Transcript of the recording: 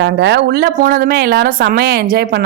உள்ளே போனதுமே எல்லாரும் செம்மையாக என்ஜாய் பண்ண.